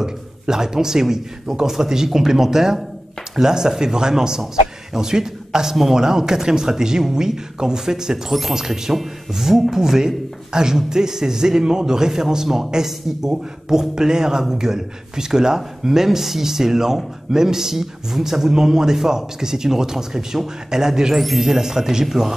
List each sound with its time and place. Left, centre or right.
0.0 s speech: centre